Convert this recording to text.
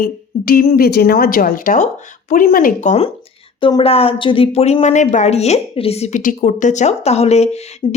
ডিম ভেজে নেওয়া জলটাও পরিমাণে কম। তোমরা যদি পরিমাণে বাড়িয়ে রেসিপিটি করতে চাও তাহলে।